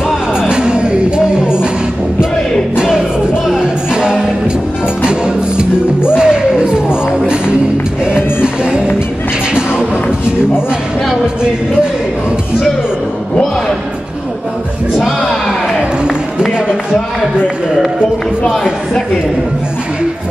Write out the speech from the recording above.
5, 4, 3, 2, 1, and What's new as far as me, everything? How about you? All right, now with me, 3, 2, 1, time. We have a tiebreaker, 45 seconds.